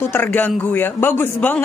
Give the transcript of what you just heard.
Terganggu ya. Bagus banget.